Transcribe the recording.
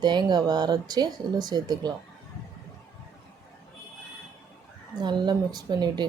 தேங்காவை அரைச்சி இதில் சேர்த்துக்கலாம். நல்லா மிக்ஸ் பண்ணி விட்டு.